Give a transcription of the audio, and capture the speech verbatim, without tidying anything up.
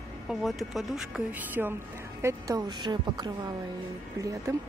Вот и подушка, и все. Это уже покрывало и пледом.